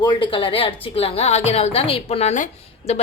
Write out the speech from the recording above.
Gold கலரே அடிச்சுக்கலாங்க. ஆகையினால தாங்க இப்போ நான் இந்த.